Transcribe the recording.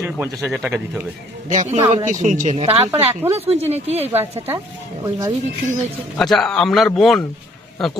50,000 টাকা দিতে হবে। এখন আবার কি শুনছেন? তারপর এখনো শুনছি নাকি এই বাচ্চাটা ওইভাবেই বিক্রি হয়েছে। আচ্ছা, আপনার বোন।